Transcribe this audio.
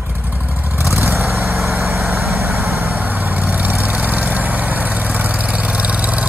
(no speech)